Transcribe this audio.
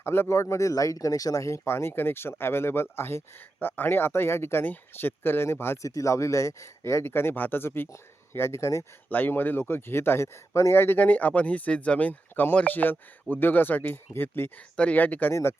आपल्या प्लॉटमध्ये light connection आहे, पाणी कनेक्शन अवेलेबल आहे. आणि आता या ठिकाणी शेतकऱ्याने भात शेती लावलेली आहे. या ठिकाणी भाताचं पीक या ठिकाणी लाईव्हमध्ये लोक घेत आहेत. पण या ठिकाणी आपण ही शेत जमीन कमर्शियल उद्योगासाठी घेतली तर या ठिकाणी नक्की.